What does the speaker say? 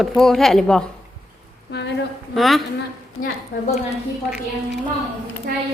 ดโพแท้นี่บ่ มาไหมลูก ฮะ อันนั้นเนี่ยไปเบิ่งอันที่พอเตียงน้องใช่